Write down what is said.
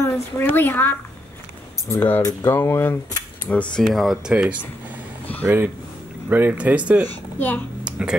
It's really hot. We got it going. Let's see how it tastes. Ready to taste it? Yeah. Okay.